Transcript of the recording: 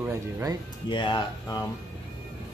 Already, right? Yeah.